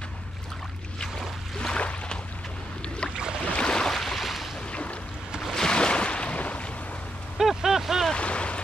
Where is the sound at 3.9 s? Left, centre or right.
Centre.